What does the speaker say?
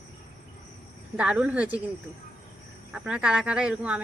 দারুণ হয়েছে কিন্তু। আপনারা কারা কারা এরকম আমের।